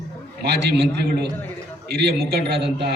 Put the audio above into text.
ಮಾಜಿ ಮಂತ್ರಿಗಳು, ಹಿರಿಯ ಮುಖಂಡರಾದಂಥ.